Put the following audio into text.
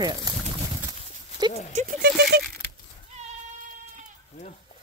Tick, tick, tick, tick, tick.